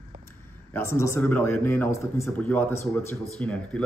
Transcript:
Já jsem zase vybral jedny, na ostatní se podíváte, jsou ve třech odstínech. Tyhle